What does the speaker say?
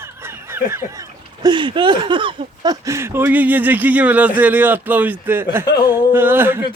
O gün geceki gibi nasıl elini atlamıştı. Oo, kötü.